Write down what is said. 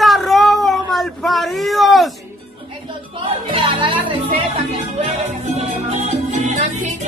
¡Robo, malparidos! El doctor te dará la receta que duele, que no sé qué más. No existe.